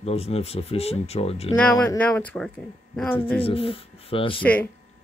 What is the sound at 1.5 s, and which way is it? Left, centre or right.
Speech, centre.